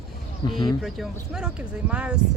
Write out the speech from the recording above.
І протягом 8 років займаюся.